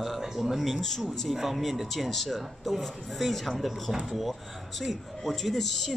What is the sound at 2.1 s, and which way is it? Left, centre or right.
Speech, centre.